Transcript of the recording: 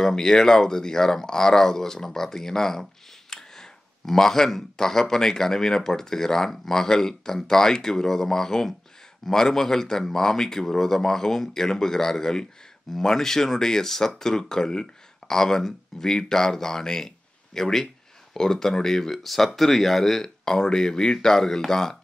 7வது அதிகாரம் 6வது வசனம் பார்த்தீங்கன்னா, மகன் தகப்பனை கனவீனப்படுத்துகிறான், மகள் தன் தாய்க்கு விரோதமாகவும் மருமகள் தன் மாமிக்கு விரோதமாகவும் எழும்புகிறார்கள். மனுஷனுடைய சத்துருக்கள் அவன் வீட்டார் தானே. எப்படி ஒருத்தனுடைய சத்துரு யாரு? அவனுடைய வீட்டார்கள் தான்.